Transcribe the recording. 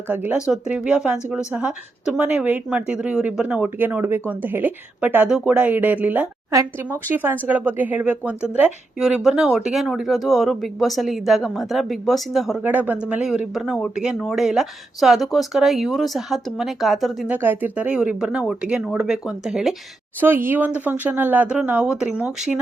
ಆಗಿಲ್ಲ. ಸೊ ತ್ರಿವ್ಯಾ ಫ್ಯಾನ್ಸ್ಗಳು ಸಹ ತುಂಬಾ ವೆಯ್ಟ್ ಮಾಡ್ತಿದ್ರು ಇವರಿಬ್ಬರನ್ನ ಒಟ್ಟಿಗೆ ನೋಡಬೇಕು ಅಂತ ಹೇಳಿ, ಬಟ್ ಅದು ಕೂಡ ಈಡೇರಲಿಲ್ಲ. ಆ್ಯಂಡ್ ತ್ರಿಮೋಕ್ಷಿ ಫ್ಯಾನ್ಸ್ಗಳ ಬಗ್ಗೆ ಹೇಳಬೇಕು ಅಂತಂದರೆ, ಇವರಿಬ್ಬರನ್ನ ಒಟ್ಟಿಗೆ ನೋಡಿರೋದು ಅವರು ಬಿಗ್ ಬಾಸಲ್ಲಿ ಇದ್ದಾಗ ಮಾತ್ರ. ಬಿಗ್ ಬಾಸಿಂದ ಹೊರಗಡೆ ಬಂದ ಮೇಲೆ ಇವರಿಬ್ಬರನ್ನ ಒಟ್ಟಿಗೆ ನೋಡೇ ಇಲ್ಲ. ಸೊ ಅದಕ್ಕೋಸ್ಕರ ಇವರು ಸಹ ತುಂಬಾ ಕಾತರದಿಂದ ಕಾಯ್ತಿರ್ತಾರೆ ಇವರಿಬ್ಬರನ್ನ ಒಟ್ಟಿಗೆ ನೋಡಬೇಕು ಅಂತ ಹೇಳಿ. ಸೊ ಈ ಒಂದು ಫಂಕ್ಷನಲ್ಲಾದರೂ ನಾವು ತ್ರಿಮೋಕ್ಷಿನ.